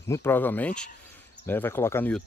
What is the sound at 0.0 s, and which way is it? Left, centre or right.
Speech, centre.